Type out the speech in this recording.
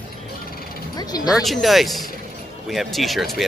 Merchandise. Merchandise. We have t-shirts, we